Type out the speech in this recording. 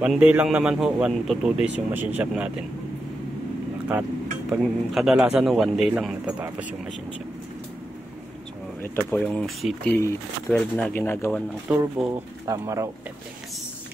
One day lang naman ho, 1 to 2 days yung machine shop natin. Pag kadalasan ho, one day lang natatapos yung machine shop. So ito po yung CT12 na ginagawa ng turbo Tamaraw FX.